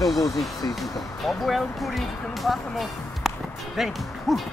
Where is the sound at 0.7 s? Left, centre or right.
Centre.